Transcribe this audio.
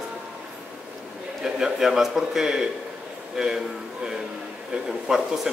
Y además porque en cuarto.